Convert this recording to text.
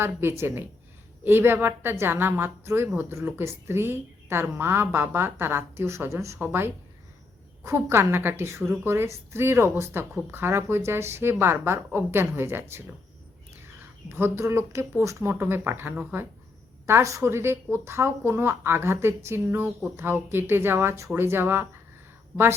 আর বেঁচে নেই। এই ব্যাপারটা জানা মাত্রই ভদ্রলোকের স্ত্রী, তার মা, বাবা, তার আত্মীয় স্বজন সবাই খুব কান্নাকাটি শুরু করে। স্ত্রীর অবস্থা খুব খারাপ হয়ে যায়, সে বারবার অজ্ঞান হয়ে যাচ্ছিল। ভদ্রলোককে পোস্টমর্টমে পাঠানো হয়। তার শরীরে কোথাও কোনো আঘাতের চিহ্ন, কোথাও কেটে যাওয়া, ছড়ে যাওয়া বা